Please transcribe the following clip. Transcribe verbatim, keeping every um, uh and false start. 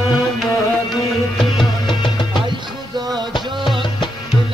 یاد تو. ای خدا جان.